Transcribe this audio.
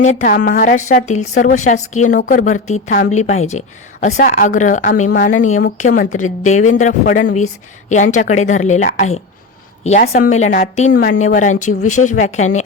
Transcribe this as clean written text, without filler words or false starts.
अन्यथा महाराष्ट्रातील सर्व शासकीय नोकर भरती थांबली पाहिजे, असा आग्रह आम्ही माननीय मुख्यमंत्री देवेंद्र फडणवीस यांच्याकडे धरलेला आहे. या संमेलनात तीन मान्यवरांची विशेष व्याख्याने.